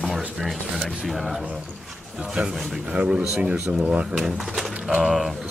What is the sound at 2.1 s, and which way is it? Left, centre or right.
A man's voice, centre.